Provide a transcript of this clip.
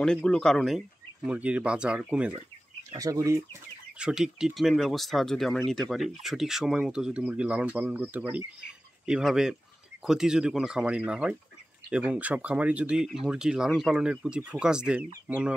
অনেকগুলো কারণে মুরগির বাজার কমে যায়। আশা করি সঠিক ট্রিটমেন্ট ব্যবস্থা যদি আমরা নিতে পারি, সঠিক সময় মতো যদি মুরগি লালন পালন করতে পারি, এইভাবে ক্ষতি যদি কোনো খামারি না হয় এবং সব খামারি যদি মুরগি লালন পালনের প্রতি ফোকাস দেন,